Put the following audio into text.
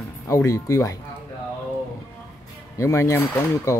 Audi Q7. Nếu mà anh em có nhu cầu.